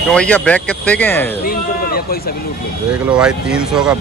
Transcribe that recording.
तो भैया बैग कितने के हैं? 300 रुपये भैया, कोई सा भी लूट लो। देख लो भाई 300 का।